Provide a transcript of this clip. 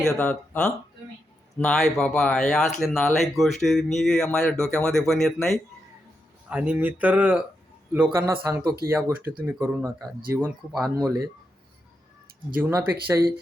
घेतात. हां, नाही बाबा, या असले नालायक गोष्टी मी माझ्या डोक्यामध्ये पण येत नाही. आणि मी तर लोकांना सांगतो की या गोष्टी तुम्ही करू नका. जीवन खूप अनमोल आहे. जीवनापेक्षाही.